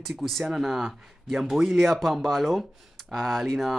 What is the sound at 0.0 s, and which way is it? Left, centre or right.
Speech, centre.